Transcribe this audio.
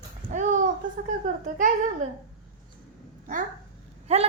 अयो, तसं काय करतोय? काय झालं? हा, ह्याला.